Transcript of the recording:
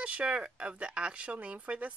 Not sure of the actual name for this.